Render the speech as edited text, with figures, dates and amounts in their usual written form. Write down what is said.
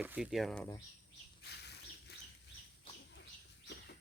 ആക്ടിവിറ്റിയാണ് അവിടെ.